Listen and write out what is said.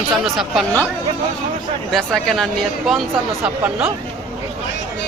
55-56 বেচা কেনার নিয়ে 55-56।